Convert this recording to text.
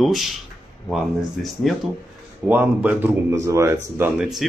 Душ, ванны здесь нету. One bedroom называется данный тип.